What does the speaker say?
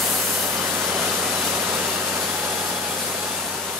(no speech)